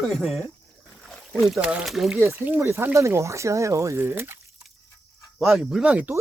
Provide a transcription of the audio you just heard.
네. 일단 여기에 생물이 산다는 거 확실해요, 이제. 와, 여기 물방이 또.